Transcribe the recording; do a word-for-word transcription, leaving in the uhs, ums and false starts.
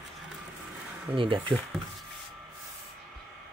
Nhìn đẹp chưa?